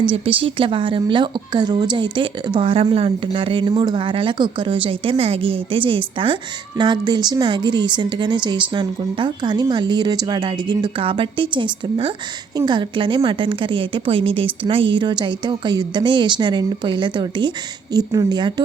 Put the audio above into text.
అని చెప్పేసి ఇట్లా వారంలో ఒక్క రోజు అయితే, వారంలో అంటున్నారు, 2-3 వారాలకు ఒక్క రోజు అయితే మ్యాగీ అయితే చేస్తా. నాకు తెలిసి మ్యాగీ రీసెంట్గానే చేసిన అనుకుంటా, కానీ మళ్ళీ ఈరోజు వాడు అడిగిండు కాబట్టి చేస్తున్నా. ఇంకా అట్లనే మటన్ కర్రీ అయితే పొయ్యి మీద వేస్తున్నా. ఈరోజు అయితే ఒక యుద్ధమే చేసిన 2 పొయ్యిలతోటి, ఇటు నుండి అటు.